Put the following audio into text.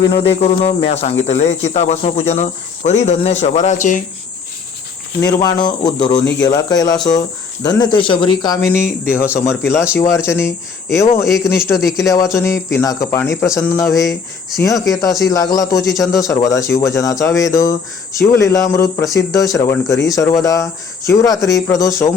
विनोदे करून म्या सांगितले चिताभस्म पूजन. परिधन्य शबराचे निर्माण उद्धरोनी गेला कैलास. धन्य ते शबरी कामिनी देह समर्पिला शिवार्चनी. एव एकनिष्ठ देखिल्या वाचुनी पिनाक पाणी प्रसन्न नव्हे. सिंह केतासी लागला तोची छंद सर्वदा शिवभजनाचा वेद. शिवलीलामृत प्रसिद्ध श्रवण करी सर्वदा. शिवरात्री प्रदोष.